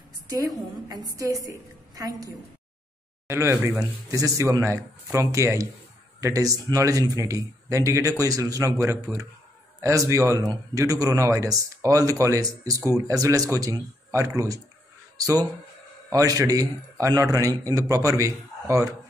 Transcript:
Stay home and stay safe. Thank you. Hello everyone, this is Shivam Nayak from KI, that is Knowledge Infinity, the integrated coaching solution of Gorakhpur. As we all know, due to coronavirus, all the college, school as well as coaching are closed. So our study are not running in the proper way or